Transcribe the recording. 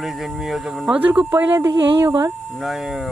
जन्मियो त। हजुरको पहिलादेखि यहीँ हो घर? नै।